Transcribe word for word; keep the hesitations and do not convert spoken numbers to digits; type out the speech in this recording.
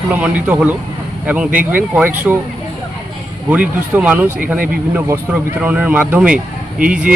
মণ্ডিত হলো এবং দেখবেন কয়েকশো গরিব দুস্থ মানুষ এখানে বিভিন্ন বস্ত্র বিতরণের মাধ্যমে এই যে।